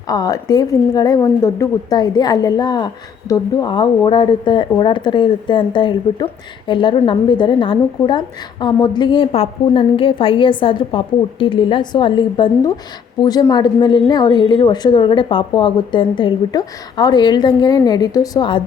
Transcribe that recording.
ದೇವ್ರ ಹಿಂದ್ಗಡೆ ಒಂದು ದೊಡ್ಡ ಹುತ್ತ ಇದೆ. ಅಲ್ಲೆಲ್ಲ ದೊಡ್ಡ ಹಾವು ಓಡಾಡ್ತಾನೆ ಇರುತ್ತೆ ಅಂತ ಹೇಳಿಬಿಟ್ಟು ಎಲ್ಲರೂ ನಂಬಿದ್ದಾರೆ. ನಾನು ಕೂಡ ಮೊದಲಿಗೆ ಪಾಪು ನನಗೆ 5 ಇಯರ್ಸ್ ಆದರೂ ಪಾಪು ಹುಟ್ಟಿರಲಿಲ್ಲ. ಸೊ ಅಲ್ಲಿಗೆ ಬಂದು ಪೂಜೆ ಮಾಡಿದ್ಮೇಲೆ ಅವ್ರು ಹೇಳಿದರು ವರ್ಷದೊಳಗಡೆ ಪಾಪು ಆಗುತ್ತೆ ಅಂತ ಹೇಳಿಬಿಟ್ಟು ಅವ್ರು ಹೇಳ್ದಂಗೆ ನಡೀತು. ಸೊ.